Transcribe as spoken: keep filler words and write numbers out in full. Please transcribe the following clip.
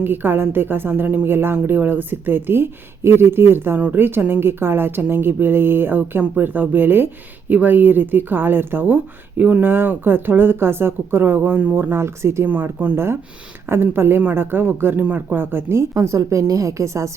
ಕಾಳು ಅಂತ ಕಾಸ ಅಂದ್ರೆ ನಿಮಗೆಲ್ಲ ಅಂಗಡಿ ಒಳಗೆ ಸಿಗ್ತೈತಿ. ಈ ರೀತಿ ಇರ್ತಾವೆ ನೋಡ್ರಿ ಚನ್ನಂಗಿ ಕಾಳು, ಚನ್ನಂಗಿ ಬೇಳೆ. ಅವು ಕೆಂಪು ಇರ್ತಾವೆ ಬೇಳೆ, ಇವ ಈ ರೀತಿ ಕಾಳು ಇರ್ತಾವು. ಇವನ್ನ ಕ ತೊಳೆದ ಕಾಸ ಕುಕ್ಕರ್ ಒಳಗೆ ಒಂದು ಮೂರು ನಾಲ್ಕು ಸೀಟಿ ಮಾಡ್ಕೊಂಡು ಅದನ್ನ ಪಲ್ಯ ಮಾಡಕ್ಕೆ ಒಗ್ಗರಣೆ ಮಾಡ್ಕೊಳಕತ್ನಿ. ಒಂದು ಸ್ವಲ್ಪ ಎಣ್ಣೆ ಹಾಕಿ ಸಾಸಿವೆ.